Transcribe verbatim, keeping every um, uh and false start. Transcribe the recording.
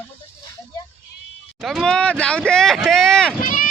तमो जाऊ दे.